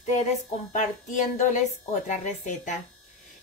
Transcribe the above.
Ustedes compartiéndoles otra receta.